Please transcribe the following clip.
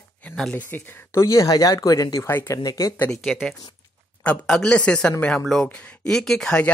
Analysis. तो ये hazard को आइडेंटिफाई करने के तरीके थे। अब अगले सेशन में हम लोग एक एक।